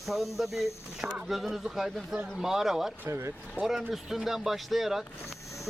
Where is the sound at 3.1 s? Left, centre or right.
Right.